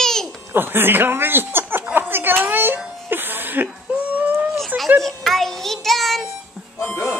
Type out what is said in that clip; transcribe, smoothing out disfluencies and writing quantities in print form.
What's it gonna be? What's it gonna be? Are you done? I'm done.